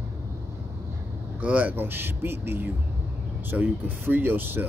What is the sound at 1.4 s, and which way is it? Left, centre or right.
Speech, right.